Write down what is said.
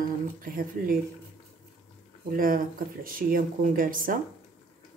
نقيها في الليل ولا هكا في العشية نكون جالسة.